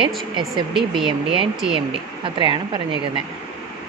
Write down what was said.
SFD, BMD and TMD. അത്രയാണ് പറഞ്ഞേക്കുന്നത്.